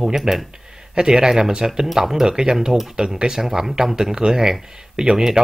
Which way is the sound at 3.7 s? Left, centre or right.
Centre.